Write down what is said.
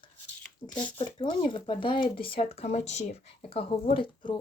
Для скорпіонів випадає десятка мечів, яка говорить про